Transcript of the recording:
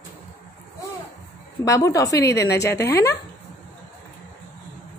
बाबू toffee नहीं देना चाहते हैं ना।